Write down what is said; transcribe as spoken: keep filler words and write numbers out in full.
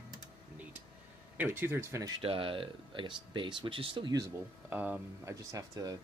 Neat. Anyway, two-thirds finished, uh, I guess, base, which is still usable. Um, I just have to.